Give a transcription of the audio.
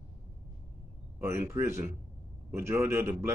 Are in prison. Majority of the black.